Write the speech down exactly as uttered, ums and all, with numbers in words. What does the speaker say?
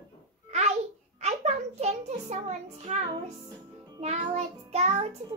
I I bumped into someone's house. Now let's go to the